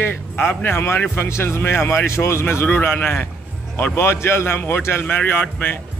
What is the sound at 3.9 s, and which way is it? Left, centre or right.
A man's voice, left.